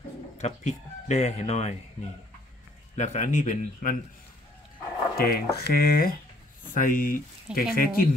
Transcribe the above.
กับพริกแด่หื้อหน่อย นี่ แล้วก็อันนี้เป๋นมันแก๋งแคใส่ แก๋งแคจิ๊น